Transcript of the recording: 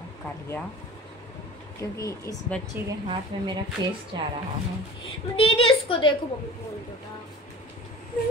कालिया, क्योंकि इस बच्चे के हाथ में मेरा फेस जा रहा है। दीदी इसको देखो, मम्मी बोल दो।